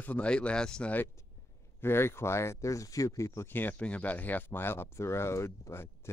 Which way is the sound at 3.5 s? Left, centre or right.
Left.